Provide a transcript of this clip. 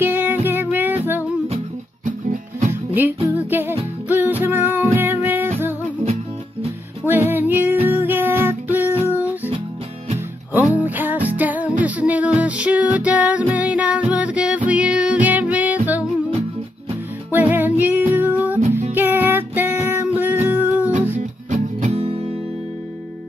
Can get rhythm. When you get blues, come on, get rhythm. When you get blues, only costs down just a nickel a shoe, does $1 million worth of good for you. Get rhythm. When you get them blues.